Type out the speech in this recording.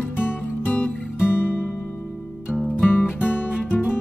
(no speech)